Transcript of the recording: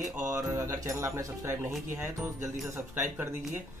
और अगर चैनल आपने सब्सक्राइब नहीं किया है तो जल्दी से सब्सक्राइब कर दीजिए।